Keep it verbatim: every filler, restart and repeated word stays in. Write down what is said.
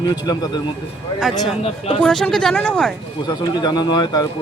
আমিও ছিলাম তাদের মধ্যে। আচ্ছা, তো প্রশাসনকে জানানো হয়? প্রশাসনকে জানানো হয়, তারপর।